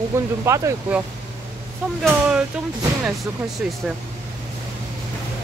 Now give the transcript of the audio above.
목은 좀 빠져 있고요. 선별 좀 들쑥날쑥 할 수 있어요.